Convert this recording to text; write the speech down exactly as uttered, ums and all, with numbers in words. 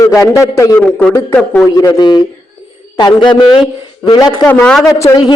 கண்டத்தையும் கொடுக்கப் போகிறது. தங்கமே, விளக்கமாக சொல்கிறேன்.